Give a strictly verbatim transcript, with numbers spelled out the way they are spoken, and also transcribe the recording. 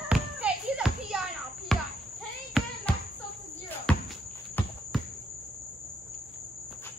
Okay, he's a P I now, P I. Can he get it max up to zero?